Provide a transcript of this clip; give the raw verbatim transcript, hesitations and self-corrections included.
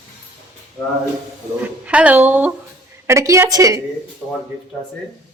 Hello. এটা কি আছে? তোমার গিফট আছে।